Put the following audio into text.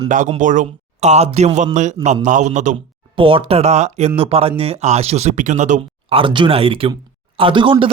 ഉണ്ടാകുമ്പോഴും ആദ്യം വന്ന് നന്നാവുന്നതും പോട്ടടാ എന്ന് പറഞ്ഞ് ആശ്വസിപ്പിക്കുന്നതും അർജുനായിരിക്കും. അതുകൊണ്ട്.